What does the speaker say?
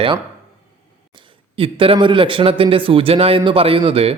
ഇത്തരമൊരു ലക്ഷണത്തിന്റെ സൂചന എന്ന് പറയുന്നത്.